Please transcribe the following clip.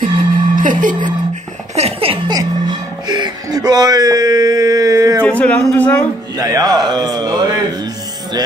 Oi. Dir zu lachen, du Sau? Naja, es läuft.